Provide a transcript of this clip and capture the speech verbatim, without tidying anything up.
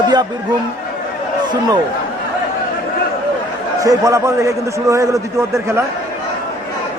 নদিয়া বীরভূম শূন্য। সেই ফলাফল রেখে কিন্তু শুরু হয়ে গেল দ্বিতীয় অর্ধের খেলা।